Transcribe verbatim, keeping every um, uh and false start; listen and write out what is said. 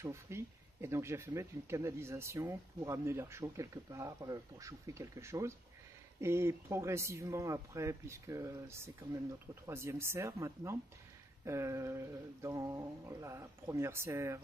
Chaufferie, et donc j'ai fait mettre une canalisation pour amener l'air chaud quelque part, euh, pour chauffer quelque chose. Et progressivement après, puisque c'est quand même notre troisième serre maintenant, euh, dans la première serre,